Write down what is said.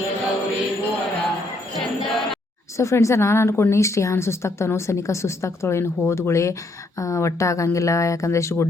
So friends, ನಾನು ಅನ್ಕೊಂಡು ಶ್ರೇಯಾನ್ ಸುಸ್ತಾಗ್ತಾನೋ, ಸನಿಕಾ ಸುಸ್ತಾಗ್ತಾಳೋ ಏನು ಹೋದ್ಗುಳೆ ಒಟ್ಟಾಗಂಗಿಲ್ಲ. ಯಾಕಂದರೆ ಎಷ್ಟು ಗುಡ್ಡ.